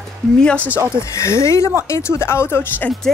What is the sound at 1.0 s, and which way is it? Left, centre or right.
Speech, left.